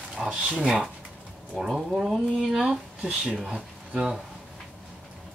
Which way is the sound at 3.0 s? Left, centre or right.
Right.